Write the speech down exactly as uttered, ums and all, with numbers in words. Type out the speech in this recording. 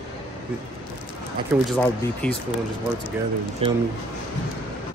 Why can't we just all be peaceful and just work together? You feel me?